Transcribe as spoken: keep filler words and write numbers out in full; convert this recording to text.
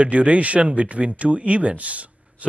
The duration between two events. So